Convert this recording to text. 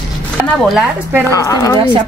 Van a volar, espero que este video sea